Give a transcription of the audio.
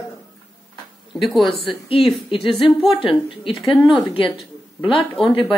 Because if it is important, it cannot get blood only by